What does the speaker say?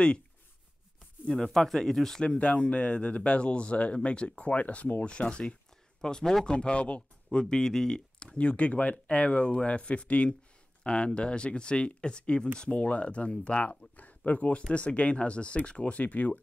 You know, the fact that you do slim down the bezels, it makes it quite a small chassis. Perhaps more comparable would be the new Gigabyte Aero 15, and as you can see, it's even smaller than that. But of course, this again has a 6-core CPU.